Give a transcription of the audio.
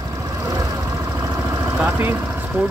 काफ़ी स्पोर्टी।